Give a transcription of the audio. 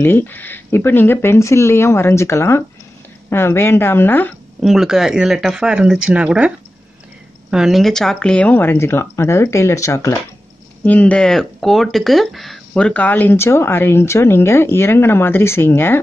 இப்போ நீங்கள் பென்சில்லையும் வரைஞ்சிக்கலாம். வேண்டாம்னா உங்களுக்கு இதில் டஃப்பாக இருந்துச்சுன்னா கூட நீங்கள் சாக்லேயும் வரைஞ்சிக்கலாம், அதாவது டெய்லர் சாக்கில். இந்த கோட்டுக்கு ஒரு 1/4 இன்ச்சோ அரை இன்ச்சோ நீங்கள் இறங்கின மாதிரி செய்யுங்க.